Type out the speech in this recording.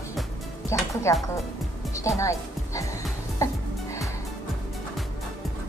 逆逆してない。